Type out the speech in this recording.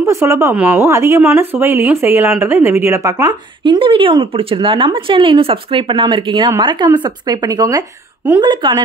ரொம்ப சுலபமாகவும் அதிகமான சுவையிலையும் செய்யலான்றதை இந்த வீடியோவில் பார்க்கலாம். இந்த வீடியோ உங்களுக்கு பிடிச்சிருந்தா நம்ம சேனலை இன்னும் சப்ஸ்கிரைப் பண்ணாமல் இருக்கீங்கன்னா மறக்காமல் சப்ஸ்கிரைப் பண்ணிக்கோங்க. உங்களுக்கான